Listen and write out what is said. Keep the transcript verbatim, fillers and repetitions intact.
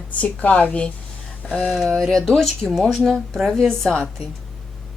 Цікаві е, рядочки можна пров'язати.